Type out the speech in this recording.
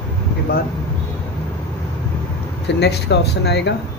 के बाद फिर नेक्स्ट का ऑप्शन आएगा।